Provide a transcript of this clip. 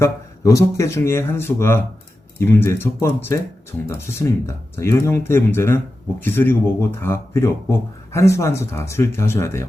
그러니까 6개 중에 한 수가 이 문제의 첫 번째 정답 수순입니다. 자, 이런 형태의 문제는 뭐 기술이고 뭐고 다 필요 없고 한 수 한 수 다 수읽기 하셔야 돼요.